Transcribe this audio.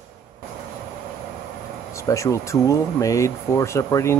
Special tool made for separating